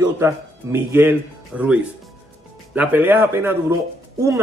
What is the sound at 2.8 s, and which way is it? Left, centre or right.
A man's voice, centre.